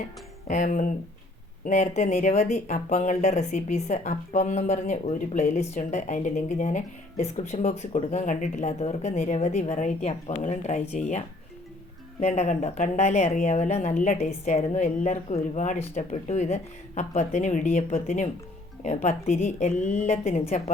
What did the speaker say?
നേരത്തെ നിരവധി അപ്പങ്ങളുടെ റെസിപ്പീസ് അപ്പം എന്നും പറഞ്ഞ് ഒരു പ്ലേലിസ്റ്റുണ്ട്. അതിന്റെ ലിങ്ക് ഞാൻ ഡിസ്ക്രിപ്ഷൻ ബോക്സിൽ കൊടുക്കാം. കണ്ടിട്ടില്ലാത്തവർക്ക് നിരവധി വെറൈറ്റി അപ്പങ്ങളും ട്രൈ ചെയ്യാം. വേണ്ട, കണ്ടോ, കണ്ടാലേ അറിയാമല്ലോ, നല്ല ടേസ്റ്റായിരുന്നു. എല്ലാവർക്കും ഒരുപാട് ഇഷ്ടപ്പെട്ടു. ഇത് അപ്പത്തിനും ഇടിയപ്പത്തിനും പത്തിരി എല്ലാത്തിനും.